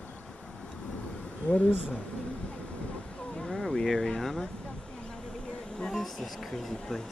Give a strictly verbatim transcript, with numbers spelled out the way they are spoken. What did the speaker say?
What is that? Where are we, Ariana? What is this crazy place?